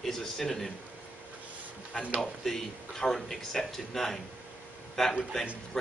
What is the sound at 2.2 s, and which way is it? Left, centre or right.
Speech, centre.